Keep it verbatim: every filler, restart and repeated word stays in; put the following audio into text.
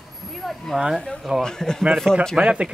On it. Oh, might have to cut, might have to cut.